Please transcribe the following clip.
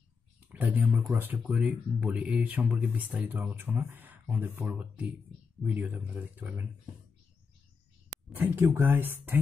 তাকে আমরা ক্রসট্যাব কোয়েরি বলি। এই সম্পর্কে বিস্তারিত আলোচনা আমাদের পরবর্তী ভিডিওতে আপনারা দেখতে পারবেন। Thank you guys.